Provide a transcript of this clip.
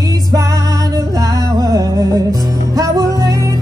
These final hours, I will lay.